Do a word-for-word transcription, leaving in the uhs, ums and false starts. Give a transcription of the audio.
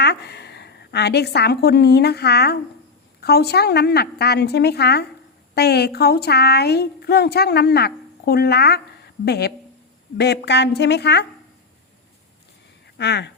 อ่าเด็กสามคนนี้นะคะ เขาชั่งน้ำหนักกันใช่ไหมคะ แต่เขาใช้เครื่องชั่งน้ำหนักคนละแบบ แบบกันใช่ไหมคะ อ่ะ